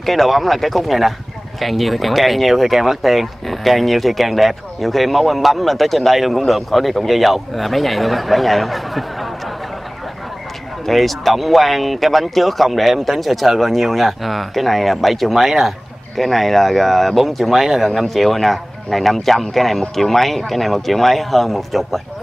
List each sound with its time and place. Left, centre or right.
0.0 s speech: centre
10.9 s speech: centre